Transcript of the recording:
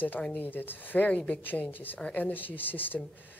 That are needed, very big changes. Our energy system.